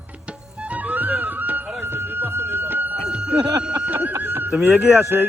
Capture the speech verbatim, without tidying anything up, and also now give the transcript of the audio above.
তুমি এগিয়ে আসো।